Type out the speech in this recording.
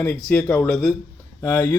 சீயக்காய் உள்ளது.